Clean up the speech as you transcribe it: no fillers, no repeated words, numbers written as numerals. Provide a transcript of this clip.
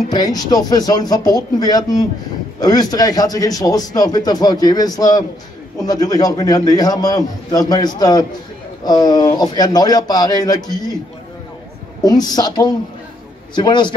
Brennstoffe sollen verboten werden. Österreich hat sich entschlossen, auch mit der Frau Gewessler und natürlich auch mit Herrn Nehammer, dass wir jetzt da auf erneuerbare Energie umsatteln. Sie wollen das